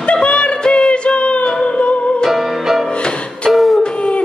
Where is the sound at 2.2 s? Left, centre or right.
Centre.